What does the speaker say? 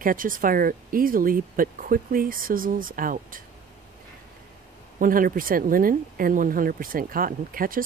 Catches fire easily but quickly sizzles out. 100% linen and 100% cotton. Catches